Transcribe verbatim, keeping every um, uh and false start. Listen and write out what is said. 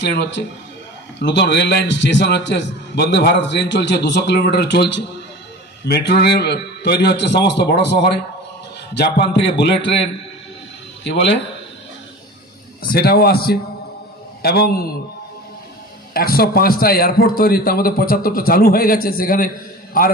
Lane হচ্ছে, নতুন rail line station হচ্ছে, বন্দে ভারত ট্রেন চলছে, দুশো কিলোমিটার চলছে, মেট্রো রেল তৈরি হচ্ছে সমস্ত বড় শহরে, জাপান থেকে বুলেট ট্রেন কি বলে সেটাও আসছে, এবং একশো পাঁচটা এয়ারপোর্ট তৈরি, তার মধ্যে পঁচাত্তরটা চালু হয়ে গেছে সেখানে। আর।